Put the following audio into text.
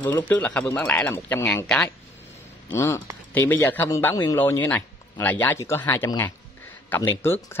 Vương lúc trước là Kha Vương bán lẻ là 100.000 cái. Thì bây giờ Kha Vương bán nguyên lô như thế này là giá chỉ có 200.000 cộng tiền cước.